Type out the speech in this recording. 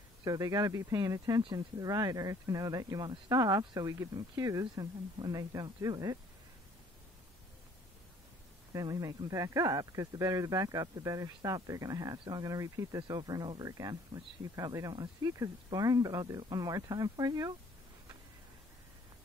So they got to be paying attention to the rider to know that you want to stop, so we give them cues, and then when they don't do it, then we make them back up, because the better the back up, the better stop they're going to have. So I'm going to repeat this over and over again, which you probably don't want to see because it's boring, but I'll do it one more time for you.